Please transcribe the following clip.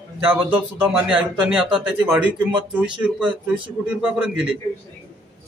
त्याबद्दल सुद्धा माननीय आयुक्तांनी आता त्याची वाढीव किंमत 2400 रुपये, 2400 कोटी रुपयापर्यंत गेली.